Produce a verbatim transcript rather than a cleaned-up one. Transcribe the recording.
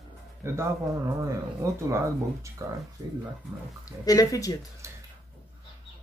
Eu dava um não, é outro lado, boca de carne, sei lá como é. Ele é fedido.